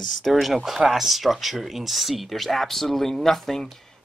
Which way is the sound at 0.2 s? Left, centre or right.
Centre.